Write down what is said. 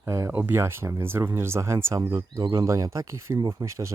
objaśniam, więc również zachęcam do oglądania takich filmów. Myślę, że